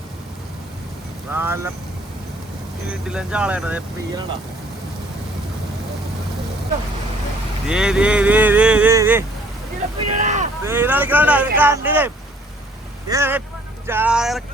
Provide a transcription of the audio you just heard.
നല്ല വീട്ടിലും ചാളേട്ടാ പീനടാ. ദേ ദേ ദേ ദേ ദേ ദേ വെയിലളിക്കണ്ട, കണ്ടില്ലേ? ദേ, ചായ.